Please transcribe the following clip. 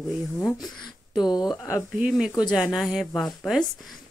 गई हूँ। तो अभी मेरे को जाना है वापस।